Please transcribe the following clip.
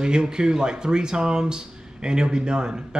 He'll coo like 3 times and he'll be done.